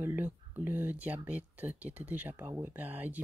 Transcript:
Le diabète qui était déjà pas haut, eh ben, a.